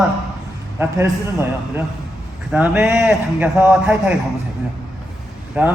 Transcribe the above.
라펠을 쓰는 거예요. 그죠? 그 다음에 당겨서 타이트하게 잡으세요. 그죠? 그 다음에.